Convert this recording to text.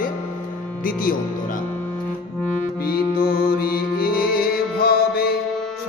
দ্বিতীয় অন্তরা। বিতরি এ ভবে।